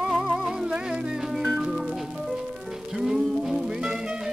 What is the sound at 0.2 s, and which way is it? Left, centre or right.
Music, centre.